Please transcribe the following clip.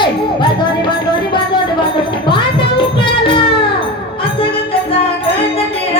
बांधोनी बांधोनी बांधोनी बांधोनी बांध उकळाला. असं कसा गण.